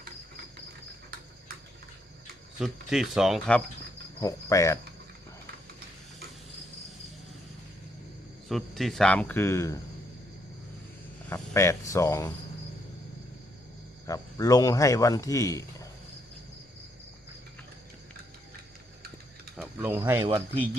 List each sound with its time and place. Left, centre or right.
2.6 s speech: centre
4.2 s speech: centre
8.4 s speech: centre
11.3 s speech: centre
14.1 s speech: centre
19.5 s mechanisms: centre
19.9 s speech: centre